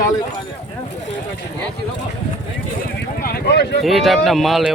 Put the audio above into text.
એ ટાઈપના માલ.